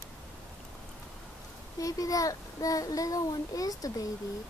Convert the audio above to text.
Maybe that little one is the baby.